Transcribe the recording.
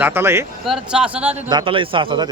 दाताला हे? तर सहा सहा. दाताला हे सहा सहा.